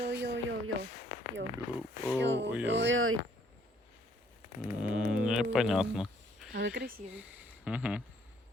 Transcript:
Йоу-йоу-йоу-йоу. Йоу. Ой-ой. Ой-ой. Непонятно. Але красивий. Угу.